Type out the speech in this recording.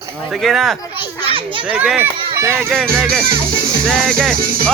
Sige na. Sige, sige, sige. Sige.